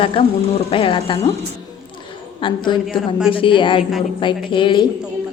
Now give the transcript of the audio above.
300 ರೂಪಾಯಿ ಹೇಳತ್ತಾನು. ಅಂತೂ ಇಂತೂ ಹೊಂದಿಸಿ 200 ರೂಪಾಯಿ ಹೇಳಿ.